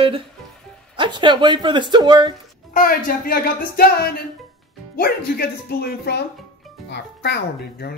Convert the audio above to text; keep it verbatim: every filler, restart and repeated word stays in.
I can't wait for this to work. All right, Jeffy, I got this done. And where did you get this balloon from? I found it, Johnny.